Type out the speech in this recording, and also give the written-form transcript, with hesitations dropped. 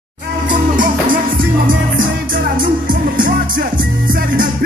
From the rough next see my man slave that I knew from the project. Said he had.